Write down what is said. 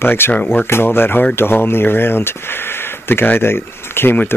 Bikes aren't working all that hard to haul me around. The guy that came with the